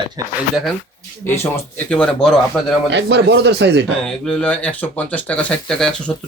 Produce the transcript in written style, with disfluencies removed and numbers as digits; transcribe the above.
হ্যাঁ, এই দেখেন, এই সমস্ত একেবারে বড় আপনাদের আমাদের একবার বড়দের সাইজ এটা। হ্যাঁ, এগুলো হলো 150 টাকা, 60 টাকা, 170।